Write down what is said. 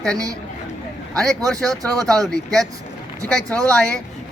त्यांनी अनेक वर्ष चळवळ चालवली. त्याच जी काही चळवळ आहे.